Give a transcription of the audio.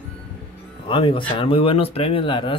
No, amigos, se dan muy buenos premios, la verdad.